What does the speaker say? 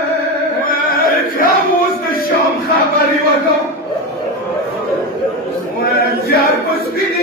اوس د شام خبرې وکړم. جار په سپینې.